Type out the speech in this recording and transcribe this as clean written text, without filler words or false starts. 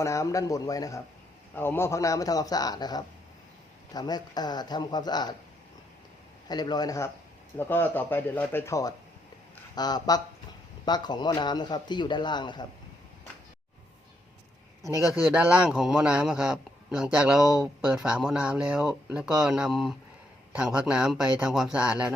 น้ำด้านบนไว้นะครับ เอาหม้อพักน้ำมาทำความสะอาดนะครับ ทำความสะอาด ให้เรียบร้อยนะครับ แล้วก็ต่อไปเดี๋ยวเราไปถอด ปลั๊กของหม้อน้ำนะครับ ที่อยู่ด้านล่างนะครับ อันนี้ก็คือด้านล่างของหม้อน้ำนะครับ หลังจากเราเปิดฝาหม้อน้ำแล้ว แล้วก็นำ ถังพักน้ำไปทำความสะอาดแล้ว